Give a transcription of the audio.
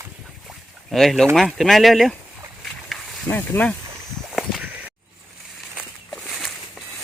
เฮ้ย ลงมา ขึ้นมาเร็วเร็ว มา ขึ้นมา